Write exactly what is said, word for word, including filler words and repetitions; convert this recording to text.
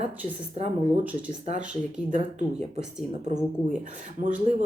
Чи сестра молодший, чи старший, який дратує, постійно провокує. Можливо,